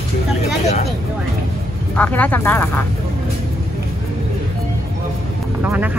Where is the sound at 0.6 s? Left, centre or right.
Left.